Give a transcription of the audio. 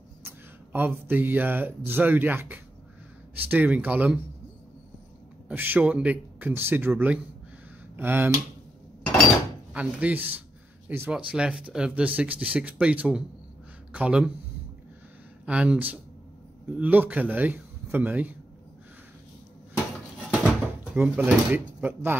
Of the Zodiac steering column, I've shortened it considerably, and this is what's left of the 66 Beetle column. And luckily for me, you won't believe it, but that